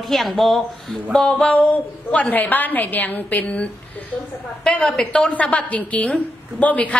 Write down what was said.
เถียง บ่เว้ากวนไทบ้านไทเมือง เป็น แปลว่าเป็นต้นฉบับจริงๆ บ่มีค